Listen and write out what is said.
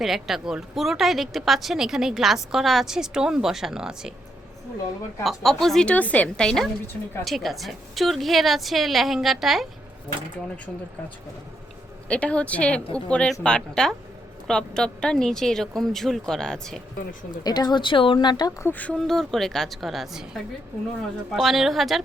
একটা গোল্ড পুরোটাই দেখতে পাচ্ছেন, এখানে গ্লাস করা আছে, স্টোন বসানো আছে। ফুল অল ওভার কাজ করা। অপোজিটও সেম, তাই না? সামনে পিছনে কাজ করা, ঠিক আছে, চুর ঘের আছে লেহেঙ্গাটায়। বডিটা অনেক সুন্দর কাজ করা। এটা হচ্ছে হাতাটা অনেক উপরের সুন্দর। পাটটা, ক্রপ টপটা, নিচে এরকম ঝুল করা আছে। অনেক সুন্দর। এটা হচ্ছে ওড়নাটা, খুব সুন্দর করে কাজ করা আছে। থাকবে 15,500। 15,000।